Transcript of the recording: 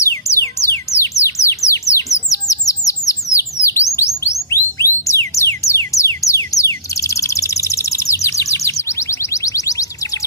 (no speech)